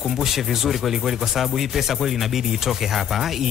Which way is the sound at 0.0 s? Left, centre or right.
Centre.